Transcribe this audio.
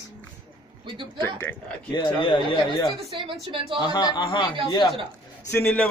We good with that? Yeah. Let's do the same instrumental and then maybe I'll switch it up. Sini.